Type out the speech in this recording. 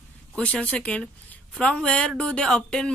Question second. From where do they obtain